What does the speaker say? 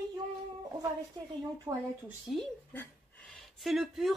On va rester rayon toilette aussi. C'est le Pur.